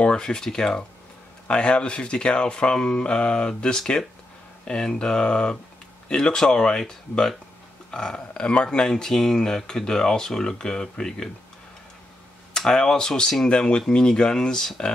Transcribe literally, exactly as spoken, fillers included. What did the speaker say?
Or a fifty cal. I have the fifty cal from uh, this kit, and uh, it looks alright, but uh, a Mark nineteen uh, could uh, also look uh, pretty good. I also seen them with miniguns.